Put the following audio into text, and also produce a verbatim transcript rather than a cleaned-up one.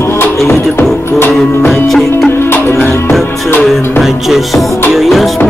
And you the popo in my cheek, and I tattoo in my chest. You just.